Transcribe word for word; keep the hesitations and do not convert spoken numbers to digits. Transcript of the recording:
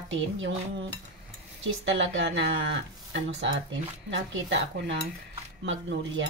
Atin, yung cheese talaga na ano sa atin. Nakita ako ng Magnolia.